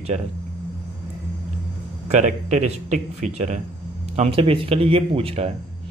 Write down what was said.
है, characteristic feature है। हमसे बेसिकली ये पूछ रहा है।